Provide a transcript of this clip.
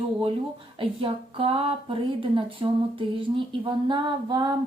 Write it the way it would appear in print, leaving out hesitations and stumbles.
Долю, яка прийде на цьому тижні, і вона вам.